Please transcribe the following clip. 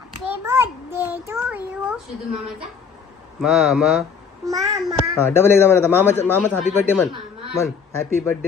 Happy birthday to you. Shudhu मामाचा. मामा. मामा. हा, डबल एकदा म्हण आता. मामाचा हॅपी बर्थडे म्हण. म्हण हॅपी बर्थडे.